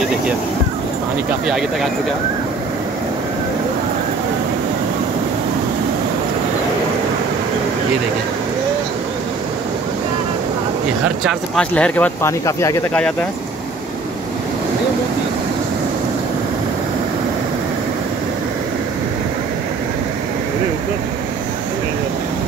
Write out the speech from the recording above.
ये देखिए पानी काफ़ी आगे तक आ चुका है। ये देखिए, ये हर 4 से 5 लहर के बाद पानी काफ़ी आगे तक आ जाता है।